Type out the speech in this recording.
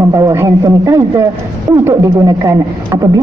Membawa hand sanitizer untuk digunakan apabila.